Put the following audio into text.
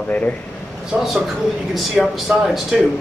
Elevator. It's also cool that you can see out the sides too.